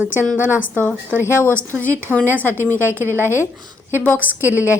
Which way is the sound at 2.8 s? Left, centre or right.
Right.